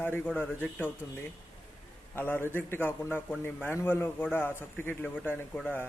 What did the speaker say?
కూడా రిజెక్ట్ అవుతుంది. అలా రిజెక్ట్ కాకుండా కొన్ని మాన్యువల్ కూడా సర్టిఫికేట్లు ఇవ్వటానికి కూడా.